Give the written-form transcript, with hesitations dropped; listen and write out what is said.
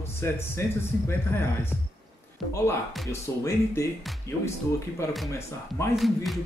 R$ 750. Olá, eu sou o NT e eu estou aqui para começar mais um vídeo.